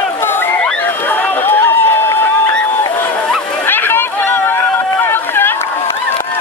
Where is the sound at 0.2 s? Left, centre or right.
Left.